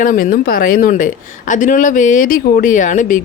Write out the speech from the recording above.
എന്നും പറയുന്നുണ്ട്. അതിനുള്ള വേദി കൂടിയാണ് ബിഗ്.